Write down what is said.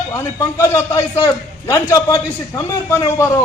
आणि पंकजा ताई साहेब यांच्या पाठीशी खंबीरपणे उभा राहू.